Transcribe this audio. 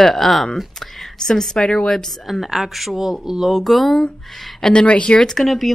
Some spider webs and the actual logo. And then right here it's gonna be